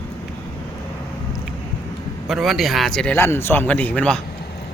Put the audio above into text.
วันที่ 5 สิได้ลั่นซ้อมกันอีกแม่นบ่